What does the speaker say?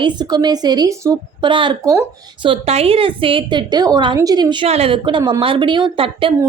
ரைஸுக்குமே சரி சூப்பராக இருக்கும். ஸோ தயிரை சேர்த்துட்டு ஒரு 5 நிமிஷம் அளவுக்கு நம்ம மறுபடியும் தட்டை.